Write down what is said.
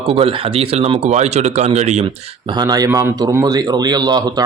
വാക്കുകൾ ഹദീസിൽ നമുക്ക് വായിച്ചെടുക്കാൻ കഴിയും. മഹാനായ ഇമാം തുർമുദി റളിയല്ലാഹു.